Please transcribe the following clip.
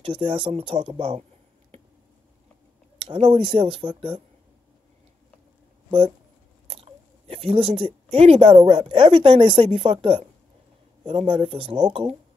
Just to have something to talk about. I know what he said was fucked up. But if you listen to any battle rap, everything they say be fucked up. It don't matter if it's local.